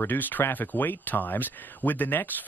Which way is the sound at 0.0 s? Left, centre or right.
Left.